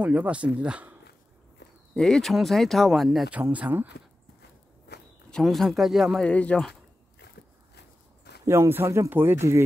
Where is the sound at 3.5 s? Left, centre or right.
Right.